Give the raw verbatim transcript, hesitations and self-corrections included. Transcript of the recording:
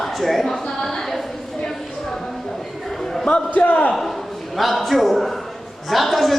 Babcie. Babcia! Babciu, za to, że